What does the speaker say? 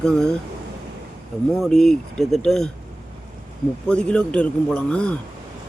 எம்மாடி, கிட்டத்தட்ட 30 கிலோ கிட்ட இருக்கும் போலங்க.